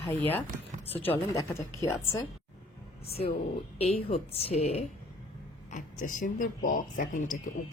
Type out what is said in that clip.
ভাইয়া। সো চলেন দেখা যাক কি আছে। সো এই হচ্ছে একটা সুন্দর বক্স। এখন এটাকে।